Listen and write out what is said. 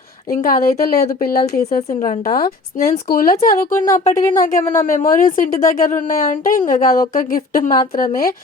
ఇంకా అదైతే లేదు, పిల్లలు తీసేసిండ్రంట. నేను స్కూల్లో చదువుకున్నప్పటికీ నాకేమైనా మెమోరీస్ ఇంటి దగ్గర ఉన్నాయంటే ఇంకా అదొక్క గిఫ్ట్ మాత్రమే.